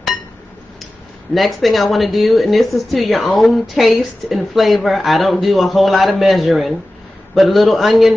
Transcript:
Next thing I want to do, and this is to your own taste and flavor. I don't do a whole lot of measuring, but a little onion.